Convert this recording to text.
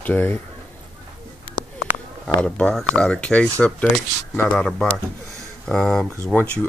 Update. Out of box, out of case update, not out of box. Because once you